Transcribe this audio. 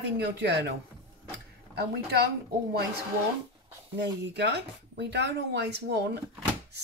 In your journal. And we don't always want, there you go, we don't always want